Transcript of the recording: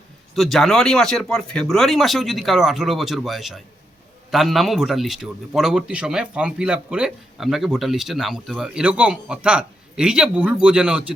তো জানুয়ারি মাসের পর ফেব্রুয়ারি মাসেও যদি কারো 18 বছর বয়স হয়, তার নামও ভোটার লিস্টে উঠবে। পরবর্তী সময়ে form fill up করে আপনাকে ভোটার লিস্টে নাম উঠতে পারবে। এরকম অর্থাৎ এই যে ভুল বোঝানো হচ্ছে।